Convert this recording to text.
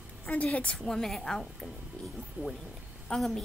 Once it hits 1 minute, I'm gonna be recording it. I'm gonna be.